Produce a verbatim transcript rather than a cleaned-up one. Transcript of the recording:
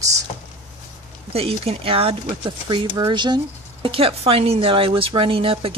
That you can add with the free version. I kept finding that I was running up against